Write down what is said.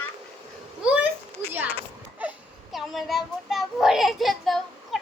Who is Puja? Camera মোটা ভরে।